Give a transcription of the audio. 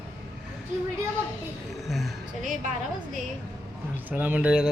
Video बघते. चले, 12 वाजले. चला मंडळी आता.